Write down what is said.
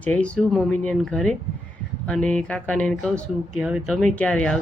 જઈશું મમ્મીને ઘરે અને કાકાને એને કહું છું કે હવે તમે ક્યારે આવશો?